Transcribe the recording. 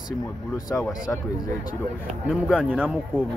Simu eggulo ssaawa 3 ez'ekiro ne mugamba nyinamuko.